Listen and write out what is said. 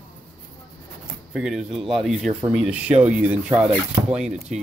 Figured it was a lot easier for me to show you than try to explain it to you.